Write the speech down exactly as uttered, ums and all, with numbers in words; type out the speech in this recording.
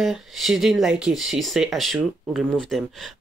She didn't like it. She said I should remove them.